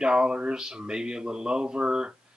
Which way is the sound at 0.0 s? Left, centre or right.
Centre.